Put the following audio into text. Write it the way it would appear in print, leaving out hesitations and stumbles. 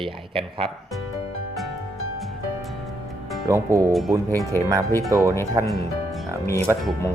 ยายกันครับ หลวงปู่บุญเพ็งเขมาพริโตนี่ท่าน มีวัตถุมง